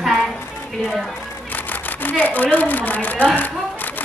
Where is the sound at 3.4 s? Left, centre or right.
Left.